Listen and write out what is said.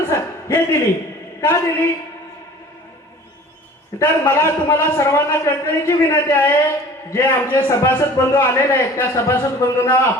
हे दिली का दिली? तर मला तुम्हाला सर्वांना कळकळीची विनंती आहे, जे आमचे सभासद बंधू आलेले आहेत त्या सभासद बंधूंना.